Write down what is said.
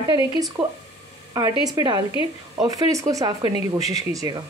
आटा लेके इसको आटे इस पर डाल के और फिर इसको साफ़ करने की कोशिश कीजिएगा।